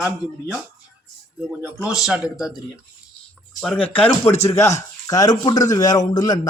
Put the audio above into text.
காமிக்க முடியும். இது கொஞ்சம் க்ளோஸ் ஷாட் எடுத்தால் தெரியும். பாருங்க, கருப்பு அடிச்சிருக்கா. கருப்புன்றது வேற ஒன்றும் இல்லை.